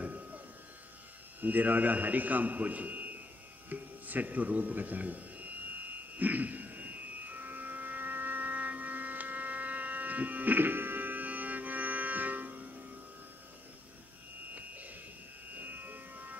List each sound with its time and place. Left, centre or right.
0.0 s electric shaver: right
1.4 s a man's voice: right
3.6 s a sound: right
15.5 s music: right